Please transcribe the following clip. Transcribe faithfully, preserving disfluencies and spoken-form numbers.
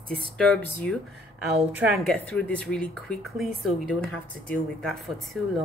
disturbs you. I'll try and get through this really quickly so we don't have to deal with that for too long.